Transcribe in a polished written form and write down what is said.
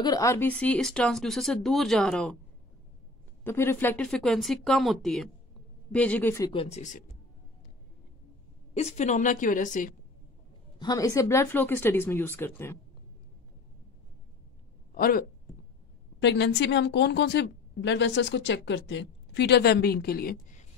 अगर आरबीसी इस ट्रांसड्यूसर से दूर जा रहा हो तो फिर रिफ्लेक्टेड फ्रीक्वेंसी कम होती है भेजी गई फ्रीक्वेंसी से। इस फिनोमेना की वजह से हम इसे ब्लड फ्लो की स्टडीज में यूज करते हैं। और प्रेगनेंसी में हम कौन कौन से ब्लड वेसल्स को चेक करते हैं फीटल वेलबींग के लिए?